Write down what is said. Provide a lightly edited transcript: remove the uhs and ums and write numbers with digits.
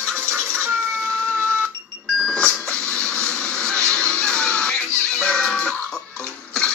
Uh-oh.